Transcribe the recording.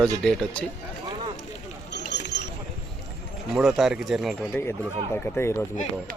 రోజు డేట్ వచ్చి 3వ తారీఖు జరిగినటువంటి ఎద్దుల సంతకైతే ఈరోజు మీకు.